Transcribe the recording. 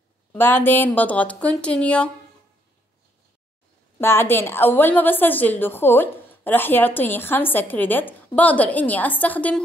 بعدين بضغط continue. بعدين أول ما بسجل دخول راح يعطيني 5 credit بقدر إني أستخدمهم.